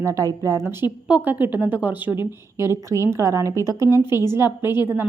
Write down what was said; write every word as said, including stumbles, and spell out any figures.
ടൈപ്പിലായിരുന്നു. പക്ഷേ ഇപ്പോൾ ഒക്കെ കിട്ടുന്നത് കുറച്ചുകൂടിയും ഈ ഒരു ക്രീം കളറാണ്. ഇപ്പോൾ ഇതൊക്കെ ഞാൻ ഫേസിൽ അപ്ലൈ ചെയ്ത്.